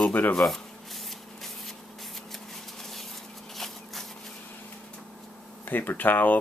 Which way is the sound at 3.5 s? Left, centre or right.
Centre.